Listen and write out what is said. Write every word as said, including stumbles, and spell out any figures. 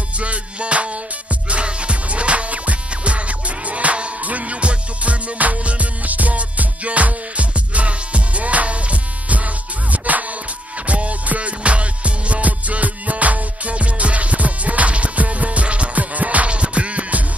Day long. That's the vibe. That's the vibe. When you wake up in the morning and you start to yawn. That's the vibe. That's the vibe. All day, night and all day long. Come on, come on, yeah.